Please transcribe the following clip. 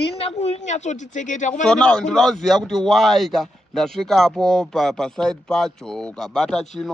Ina kunyatsoti tseketa. So now ndinoda kuziva kuti why ka ndasvikapo paside pacho ukabata chino.